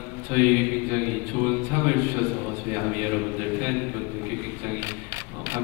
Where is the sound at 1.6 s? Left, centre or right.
Right.